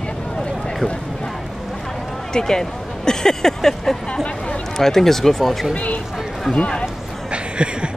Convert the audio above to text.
Cool. Dickhead. I think it's good for Australia.